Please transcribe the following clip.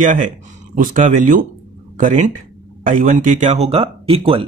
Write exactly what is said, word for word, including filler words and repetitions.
है उसका value current I one के क्या होगा, इक्वल।